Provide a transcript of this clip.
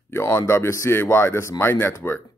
You're on WCAY. This is my network.